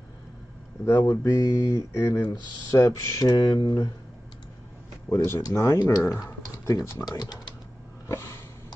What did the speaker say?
That would be in Inception. What is it, 9 or I think it's 9.